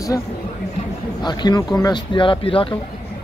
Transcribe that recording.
Aqui no comércio de Arapiraca.